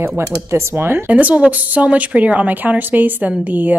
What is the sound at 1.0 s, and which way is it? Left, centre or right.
A woman's voice, centre.